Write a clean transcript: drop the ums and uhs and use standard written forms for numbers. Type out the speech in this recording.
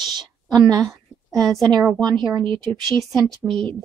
Anna Zenera 1 here on YouTube, she sent me